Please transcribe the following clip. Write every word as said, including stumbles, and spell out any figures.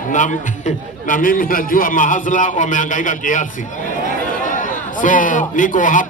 Na, na mimi najua mahasla wamehangaika kiasi, so niko hapa.